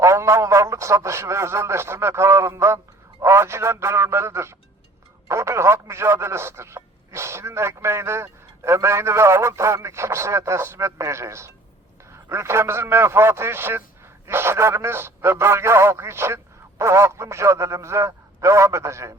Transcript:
Alınan varlık satışı ve özelleştirme kararından acilen dönülmelidir. Bu bir hak mücadelesidir. İşçinin ekmeğini, emeğini ve alın terini kimseye teslim etmeyeceğiz. Ülkemizin menfaati için, işçilerimiz ve bölge halkı için bu haklı mücadelemize devam edeceğim.